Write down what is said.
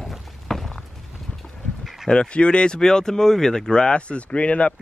In a few days we'll be able to move you. The grass is greening up